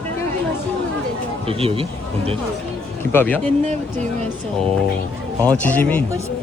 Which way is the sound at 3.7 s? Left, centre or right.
Right.